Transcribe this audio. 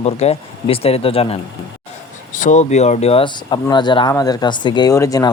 সম্পর্কে বিস্তারিত জানেন। সো ভিউয়ার্স, আপনারা যারা আমাদের কাছ থেকে এই অরিজিনাল।